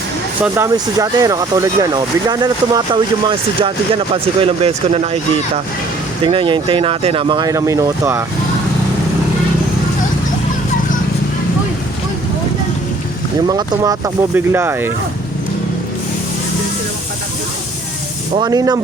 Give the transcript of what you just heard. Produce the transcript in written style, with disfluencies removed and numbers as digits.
So ang dami estudyante, no? Katulad niyan, oh. Bigla na lang tumatawid yung mga estudyante dyan. Napansin ko ilang beses ko na nakikita. Tingnan nyo, hintayin natin ha, mga ilang minuto ha. Yung mga tumatakbo bigla eh. O kanina.